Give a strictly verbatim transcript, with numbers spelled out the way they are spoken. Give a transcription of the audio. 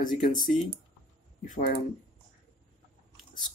As you can see, if I am